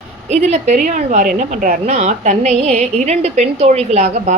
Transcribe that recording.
இதில் பெரியாழ்வார் என்ன பண்ணுறாருன்னா, தன்னையே இரண்டு பெண் தோழிகளாக.